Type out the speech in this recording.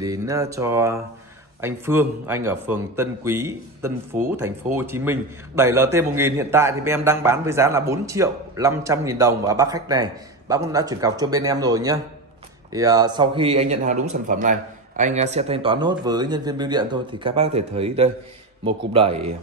Đến cho anh Phương, anh ở phường Tân Quý, Tân Phú, thành phố Hồ Chí Minh. Đẩy LT1000 hiện tại thì bên em đang bán với giá là 4.500.000 đồng, và bác khách này, bác cũng đã chuyển cọc cho bên em rồi nhá. Thì sau khi anh nhận hàng đúng sản phẩm này, anh sẽ thanh toán nốt với nhân viên bưu điện thôi. Thì các bác có thể thấy đây, một cục đẩy.